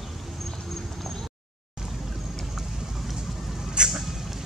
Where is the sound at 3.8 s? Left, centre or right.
Right.